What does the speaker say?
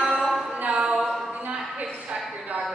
No, do not hitch check your dog.